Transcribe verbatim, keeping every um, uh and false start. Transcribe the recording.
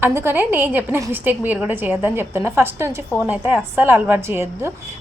అందుకనే నేను చెప్పిన మిస్టేక్ మీరు కూడా చేయొద్దని చెప్తున్నా. ఫస్ట్ నుంచి ఫోన్ అయితే అస్సలు అలవాటు చేయొద్దు.